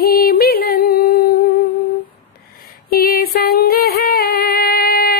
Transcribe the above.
मिलन, ये संग है।